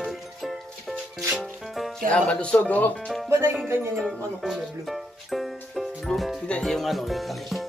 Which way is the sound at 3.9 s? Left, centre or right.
Centre.